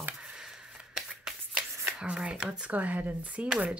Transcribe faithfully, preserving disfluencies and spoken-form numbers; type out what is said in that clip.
All right, let's go ahead and see what it